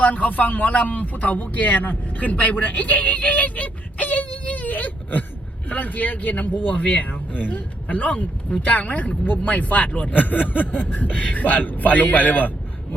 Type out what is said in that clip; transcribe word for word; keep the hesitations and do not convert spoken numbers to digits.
ตอนเขาฟังหมอลำผู้เฒ่าผู้แก่เนาะขึ้นไปผู้นั้นเอ้ยเอ้ยเอ้ยเอ้ยเอ้ยเอ้ยเอ้ยเอ้ยกำลังเทียเขียนน้ำพุวัวเฟียเนาะ เออ คันร้องกูจ้างไหมคันกูบ่ไม่ฟาดรถ ฟาดฟาดลงไปเลยป่ะ